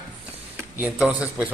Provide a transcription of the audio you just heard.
Y entonces, pues.